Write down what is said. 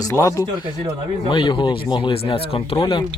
З ладу. Ми його змогли зняти з контроля.